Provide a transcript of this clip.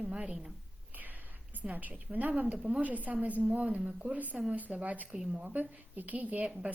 Маріна. Значить, вона вам допоможе саме з мовними курсами словацької мови, які є.